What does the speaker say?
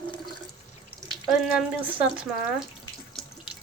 Önden bir ıslatma.